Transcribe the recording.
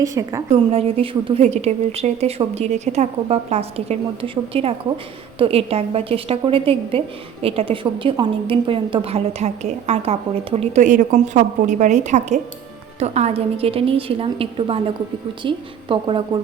শেখা। তোমরা যদি শুধু ভেজিটেবল ট্রেতে সবজি রেখে থাকো বা প্লাস্টিকের মধ্যে সবজি রাখো, তো এটা একবার চেষ্টা করে দেখবে, এটাতে সবজি অনেক দিন পর্যন্ত ভালো থাকে। আর কাপড়ের থলি তো এরকম সব পরিবারেই থাকে। তো আজ আমি কেটে নিয়েছিলাম একটু বাঁধাকপি কুচি, পকোড়া করব।